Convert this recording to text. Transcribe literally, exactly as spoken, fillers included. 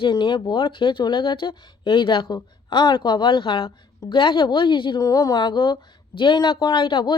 নিয়ে বর খেয়ে চলে গেছে। এই দেখো আমার কপাল খারাপ, গ্যাসে বসিয়েছিলাম, ও মা গো, যেই না কড়াইটা।